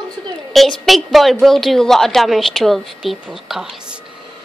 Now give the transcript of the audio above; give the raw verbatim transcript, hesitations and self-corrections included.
It's big, but it will do a lot of damage to other people's cars.